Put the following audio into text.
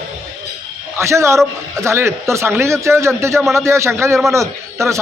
असेच आरोप झाले तर सांगलीच्या जनतेच्या मनात या शंका निर्माण होत तर.